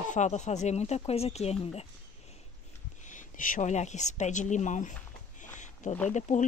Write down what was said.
Falta fazer muita coisa aqui ainda. Deixa eu olhar aqui esse pé de limão. Tô doida por